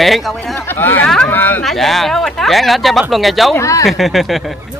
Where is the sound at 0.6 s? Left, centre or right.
Left.